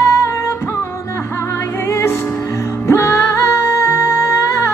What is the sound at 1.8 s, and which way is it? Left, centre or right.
Music, left.